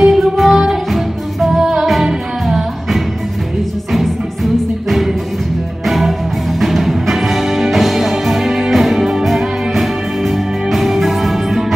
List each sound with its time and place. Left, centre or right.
0.0 s music: centre